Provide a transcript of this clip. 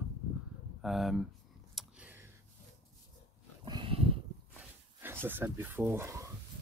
As I said before,